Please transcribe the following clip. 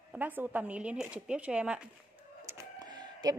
Các bác sưu tầm thì liên hệ trực tiếp cho em ạ. Tiếp.